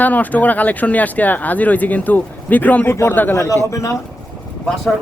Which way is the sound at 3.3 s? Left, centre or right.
Left.